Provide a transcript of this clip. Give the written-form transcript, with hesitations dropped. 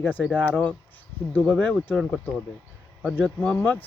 ঠিক আছে, এটা আরও শুদ্ধভাবে উচ্চারণ করতে হবে। হযরত মুহাম্মদ।